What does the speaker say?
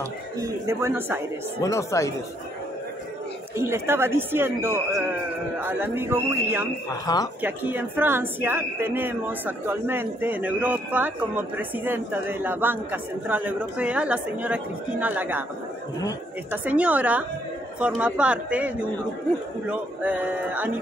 Y de Buenos Aires. Buenos Aires. Y le estaba diciendo al amigo William que aquí en Francia tenemos actualmente en Europa como presidenta de la Banca Central Europea la señora Cristina Lagarde. Esta señora forma parte de un grupúsculo a nivel